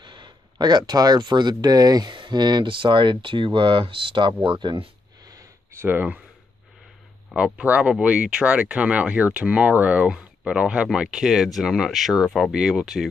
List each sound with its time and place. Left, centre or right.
0.0 s speech: right
4.2 s speech: right
5.8 s speech: right
7.3 s speech: centre